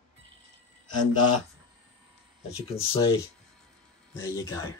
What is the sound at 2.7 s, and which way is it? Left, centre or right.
Speech, centre.